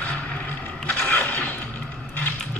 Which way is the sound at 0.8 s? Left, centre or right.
Centre.